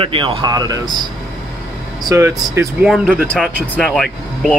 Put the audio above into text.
Checking how hot it is. So it's warm to the touch. It's not like